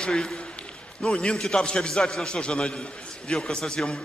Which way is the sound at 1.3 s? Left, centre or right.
Centre.